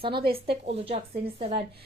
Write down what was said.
Sana destek olacak, seni seven.